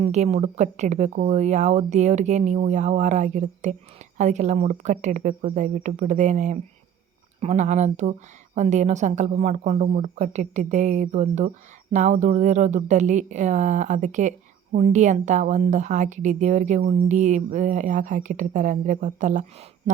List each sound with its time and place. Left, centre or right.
0.0 s a woman's voice: right